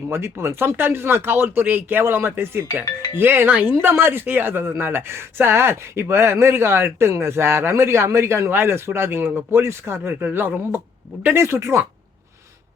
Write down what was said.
மதிப்பு வந்து. சம்டைம்ஸ் நான் காவல்துறையை கேவலமாக பேசியிருக்கேன். ஏன்னா இந்த மாதிரி செய்யாததுனால. சார், இப்போ அமெரிக்கா எடுத்துங்க சார். அமெரிக்கான்னு வாயில் சுடாதீங்க. போலீஸ்காரர்கள்லாம் ரொம்ப உடனே சுற்றுவான்.